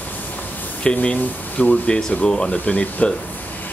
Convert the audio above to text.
Came in 2 days ago on the 23rd.